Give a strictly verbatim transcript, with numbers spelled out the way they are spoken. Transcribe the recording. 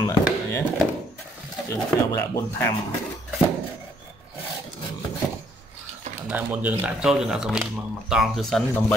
ឃើញទេ យើងស្ងោរដាក់បួនខាំ តែមុនយើងដាក់ចូល យើងដាក់សាមីមកតង់គឺសិនដើម្បី។